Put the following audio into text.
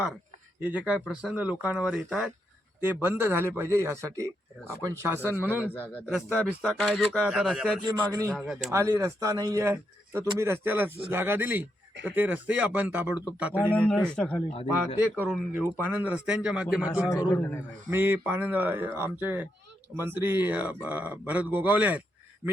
हे जे काय प्रसंग लोकांवर येत आहेत ते बंद झाले पाहिजे, यासाठी आपण शासन म्हणून रस्ता बिस्ता काय जो काय आता रस्त्याची मागणी आली, रस्ता नाही आहे तर तुम्ही रस्त्याला जागा दिली तर ते रस्तेही आपण ताबडतोब तातडीने ते करून घेऊ. पाणंद रस्त्यांच्या माध्यमातून करू. मी पाणंद आमचे मंत्री भरत गोगावले आहेत.